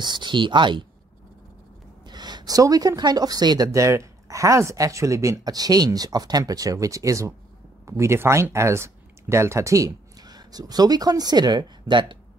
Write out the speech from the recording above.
Ti. So we can kind of say that there has actually been a change of temperature, which is we define as delta T. So we consider that